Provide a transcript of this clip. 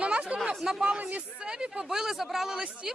На нас тут напали місцеві, побили, забрали листів.